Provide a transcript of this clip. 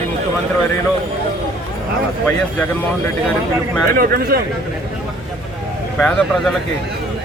ముఖ్యమంత్రి వర్యులు వైఎస్ జగన్మోహన్ రెడ్డి గారి పిలుపు మేరకు పేద ప్రజలకి